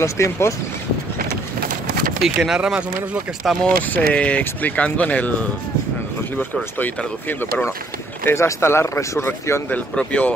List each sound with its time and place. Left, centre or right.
0.0 s speech: left
2.2 s speech: centre
3.6 s speech: left
8.3 s speech: left
9.9 s speech: left